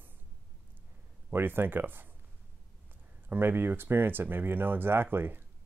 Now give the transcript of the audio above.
What do you think of? Or maybe you experience it, maybe you know exactly.